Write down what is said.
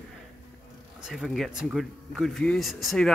See if I can get some good views. See